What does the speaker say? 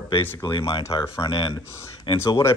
Basically my entire front end. And so what I